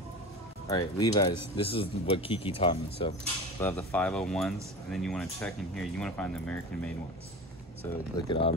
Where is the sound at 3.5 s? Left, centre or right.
Centre.